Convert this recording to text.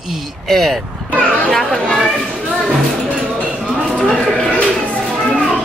Knock on wood.